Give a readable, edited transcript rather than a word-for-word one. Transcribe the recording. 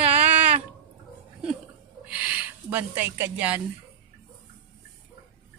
Bantay ka dyan.